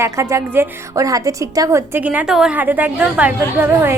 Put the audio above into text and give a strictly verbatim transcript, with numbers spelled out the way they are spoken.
দেখা যাক যে ওর হাতে ঠিকঠাক হচ্ছে কিনা। তো ওর হাতে তো একদম পারফেক্টভাবে হয়ে।